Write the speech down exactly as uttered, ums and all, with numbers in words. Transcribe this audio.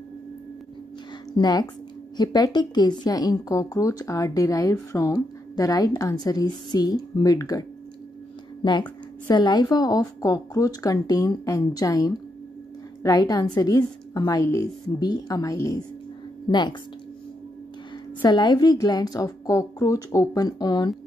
Next, hepatic caeca in cockroach are derived from. The right answer is C, midgut. Next, saliva of cockroach contain enzyme. Right answer is amylase, B, amylase. Next, salivary glands of cockroach open on.